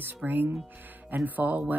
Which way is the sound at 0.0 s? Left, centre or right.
Right.